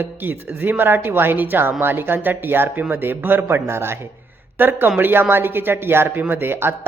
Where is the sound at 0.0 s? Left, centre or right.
Right.